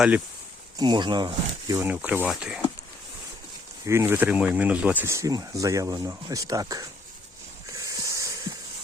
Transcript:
Далі можна його не вкривати. Він витримує мінус 27, заявлено ось так.